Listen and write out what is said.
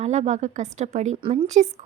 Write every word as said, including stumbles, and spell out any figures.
చాలా బాగా కష్టపడి మంచి.